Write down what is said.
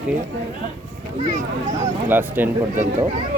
Class 10 পর্যন্ত।